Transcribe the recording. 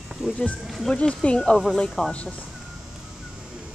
We're just being overly cautious.